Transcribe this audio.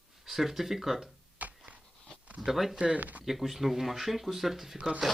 Сертифікат. Давайте якусь нову машинку з сертифіката.